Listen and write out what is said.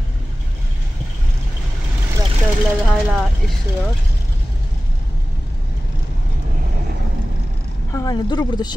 Traktörler hala işliyor. Ha hani dur burada.